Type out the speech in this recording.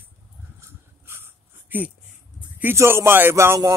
He talking about if I don't go.